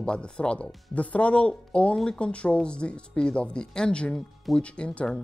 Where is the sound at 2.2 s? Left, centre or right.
Left.